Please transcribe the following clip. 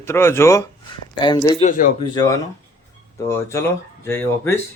મિત્રો, જો ટાઈમ થઈ ગયો છે ઓફિસ જવાનો, તો ચલો જઈએ ઓફિસ.